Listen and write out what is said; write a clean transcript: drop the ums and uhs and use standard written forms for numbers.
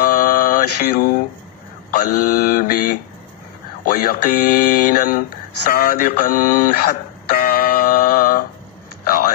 Ashiru qalbi wa yaqinan sadiqan hatta.